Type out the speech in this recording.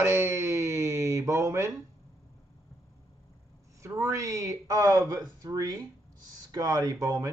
Scotty Bowman. 3 of 3, Scotty Bowman.